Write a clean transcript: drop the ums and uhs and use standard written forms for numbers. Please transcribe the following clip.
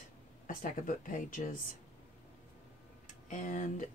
a stack of book pages, and